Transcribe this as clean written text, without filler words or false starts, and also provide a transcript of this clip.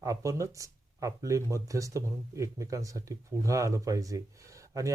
आपणच आपले मध्यस्थ म्हणून एकमेकांसाठी पुढं आलं पाहिजे. आणि.